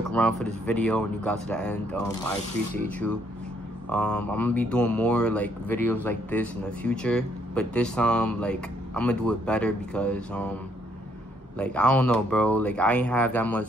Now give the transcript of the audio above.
Around for this video and you got to the end, I appreciate you. I'm gonna be doing more like videos like this in the future, but this time like I'm gonna do it better because like I don't know, bro, like I ain't have that much.